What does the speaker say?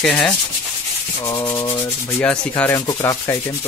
के हैं और भैया सिखा रहे हैं उनको क्राफ्ट का आइटम। तो।